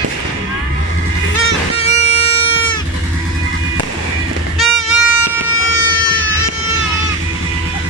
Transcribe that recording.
(no speech)